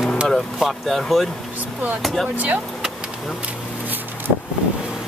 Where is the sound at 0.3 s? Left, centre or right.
Centre.